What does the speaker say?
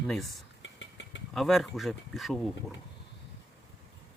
Низ. А верх уже пішов угору.